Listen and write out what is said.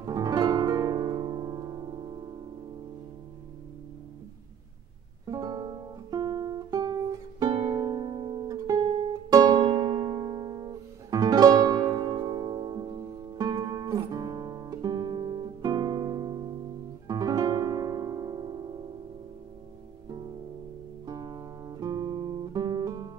(no speech)